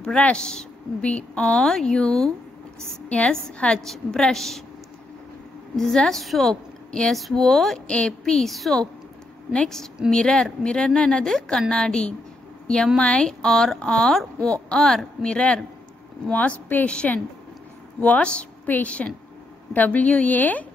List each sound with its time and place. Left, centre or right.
0.0 s a woman's voice: centre
5.8 s a woman's voice: centre; by 20.6 s left